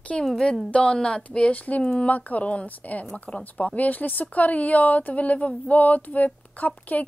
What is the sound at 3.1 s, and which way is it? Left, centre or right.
Speech, centre.